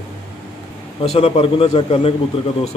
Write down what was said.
माशाल्लाह परकुंदा चेक कर लें कबूतर का दोस्तों।